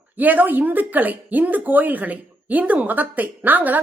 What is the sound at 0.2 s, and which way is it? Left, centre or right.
Speech, right.